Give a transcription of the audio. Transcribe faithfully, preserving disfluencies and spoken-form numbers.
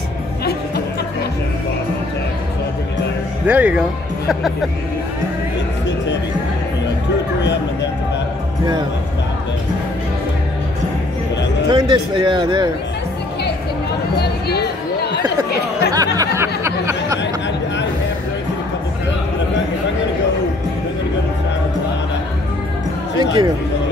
There you go. It's, it's heavy. You know, two or three of them, and that's about Yeah. That's about done. But I love Turn this, yeah, there. We missed the cake. Can y'all do that again? No, I'm just kidding. I, I, I have drank it a couple times, but if, I, if I'm gonna go, if I'm gonna go to the Cyber Colada, Thank you.